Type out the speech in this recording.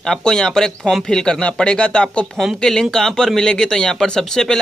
आपको यहाँ पर एक फॉर्म फिल करना पड़ेगा। तो आपको फॉर्म की लिंक कहाँ पर मिलेगी, तो यहाँ पर सबसे पहले।